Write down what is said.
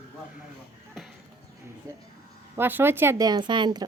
వర్షం వచ్చేద్దేమో సాయంత్రం.